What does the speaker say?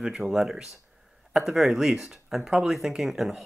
Individual letters. At the very least, I'm probably thinking in